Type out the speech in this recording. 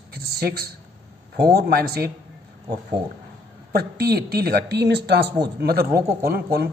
फिर 6, 4 -8 और 4। पर टी लिखा, T means transpose, मतलब रो को कॉलम, कॉलम।